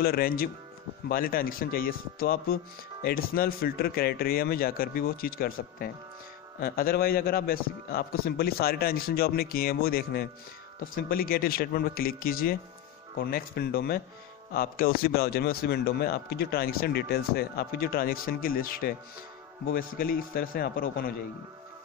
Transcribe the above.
Range वाले transaction चाहिए तो आप additional filter criteria में जाकर भी वो चीज़ कर सकते हैं। अदरवाइज अगर आप आपको सिंपली सारे ट्रांजेक्शन जो आपने किए हैं वो देखने हैं तो simply gate statement पर क्लिक कीजिए और नेक्स्ट विंडो में आपके उसी ब्राउजर में उसी विंडो में आपकी जो ट्रांजेक्शन डिटेल्स है, आपकी जो ट्रांजेक्शन की लिस्ट है वो बेसिकली इस तरह से यहाँ पर ओपन हो जाएगी।